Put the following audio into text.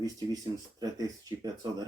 283 тисячі 500.